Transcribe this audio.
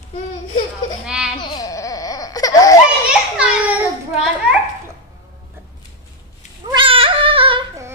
Oh man. Okay, this is my little brother.